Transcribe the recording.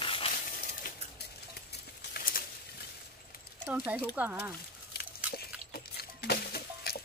Con thấy hú cả hả?